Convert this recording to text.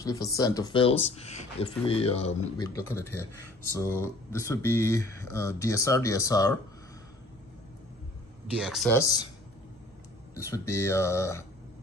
For center fills, if we look at it here, so this would be DSR, DSR, DXS. This would be